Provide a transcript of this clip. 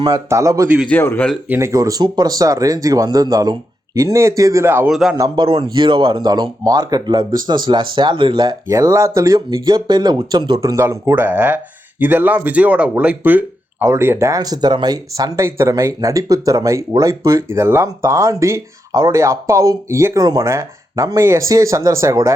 நம்ம தளபதி விஜய் அவர்கள் இன்னைக்கு ஒரு சூப்பர் ஸ்டார் ரேஞ்சுக்கு வந்திருந்தாலும், இன்னைய தேதியில் அவர் தான் நம்பர் 1 ஹீரோவாக இருந்தாலும், மார்க்கெட்டில், பிஸ்னஸில், சேலரியில் எல்லாத்துலேயும் மிகப்பெரிய உச்சம் தொட்டிருந்தாலும் கூட, இதெல்லாம் விஜயோட உழைப்பு, அவருடைய டான்ஸ் திறமை, சண்டை திறமை, நடிப்பு திறமை, உழைப்பு இதெல்லாம் தாண்டி அவருடைய அப்பாவும் இயக்குனருமான நம்ம எஸ்.ஏ. சந்திரசேகரோட.